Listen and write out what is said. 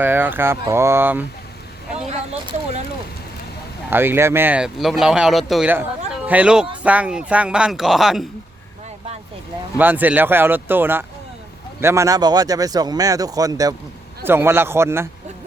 แล้วครับผม อันนี้เรารถตู้แล้วลูก เอาอีกแล้วแม่ลบเราให้เอารถตู้อีกแล้ว ให้ลูกสร้างบ้านก่อน ไม่บ้านเสร็จแล้ว บ้านเสร็จแล้วค่อยเอารถตู้นะ แล้วมานะบอกว่าจะไปส่งแม่ทุกคนแต่ส่งวันละคนนะ